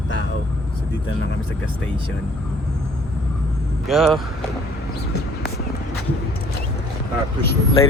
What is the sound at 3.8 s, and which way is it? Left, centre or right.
Speech, centre.